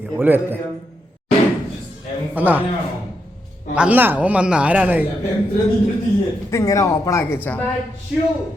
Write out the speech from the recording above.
ഓല് വരട്ടെ. വന്നാ വന്നാ ഓൻ വന്നാ. ആരാണ് ഇതിങ്ങനെ ഓപ്പൺ ആക്കി വെച്ചാ?